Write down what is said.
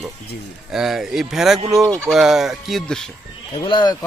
জি জি। এই ভেড়াগুলো কি উদ্দেশ্যে? এগুলা।